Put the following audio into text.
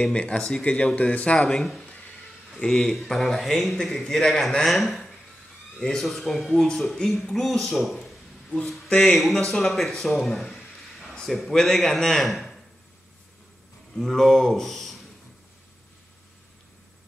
Así que ya ustedes saben, para la gente que quiera ganar esos concursos, incluso usted, una sola persona, se puede ganar los